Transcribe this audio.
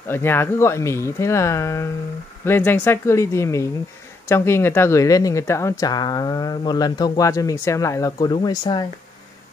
Ở nhà cứ gọi Mỉ, thế là lên danh sách cứ đi tìm Mỉ. Trong khi người ta gửi lên thì người ta cũng chả một lần thông qua cho mình xem lại là có đúng hay sai.